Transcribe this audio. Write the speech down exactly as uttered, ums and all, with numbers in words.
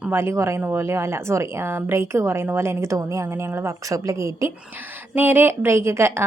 വലി കുറയുന്ന പോലെയോ, അല്ല സോറി, ബ്രേക്ക് കുറയുന്ന പോലെ എനിക്ക് തോന്നി. അങ്ങനെ ഞങ്ങൾ വർക്ക്ഷോപ്പിൽ കയറ്റി നേരെ ബ്രേക്കൊക്കെ.